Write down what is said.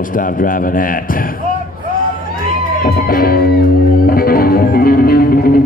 Stop driving that.